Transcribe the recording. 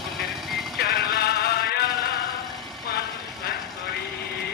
মনের বিচার লায়ালা মানুষ নাই করি।